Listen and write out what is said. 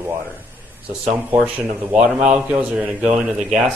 Water. So some portion of the water molecules are going to go into the gas.